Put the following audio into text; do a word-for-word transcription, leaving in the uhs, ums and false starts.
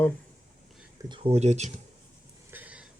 Підходять.